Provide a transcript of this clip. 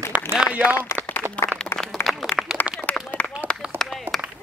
Now, y'all. Everyone, walk this way.